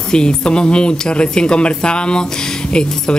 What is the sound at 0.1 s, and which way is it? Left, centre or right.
Speech, left.